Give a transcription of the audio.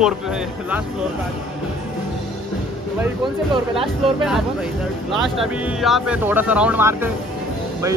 Floor पे, last floor पे। भाई, कौन से फ्लोर पे? लास्ट फ्लोर पे ना अपन? लास्ट. अभी यहाँ पे थोड़ा सा राउंड मारते भाई.